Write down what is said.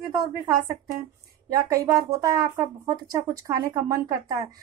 के तौर पे खा सकते हैं, या कई बार होता है आपका बहुत अच्छा कुछ खाने का मन करता है।